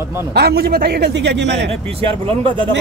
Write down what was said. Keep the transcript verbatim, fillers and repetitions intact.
आप मुझे बताइए गलती क्या की मैंने? मैं P C R बुला लूंगा दादा।